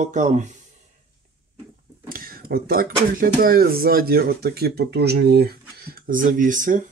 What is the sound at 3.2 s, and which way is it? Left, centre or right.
Speech, right.